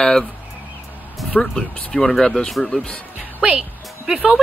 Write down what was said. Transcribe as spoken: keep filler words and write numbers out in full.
Have Froot Loops, if you want to grab those Froot Loops. Wait, before we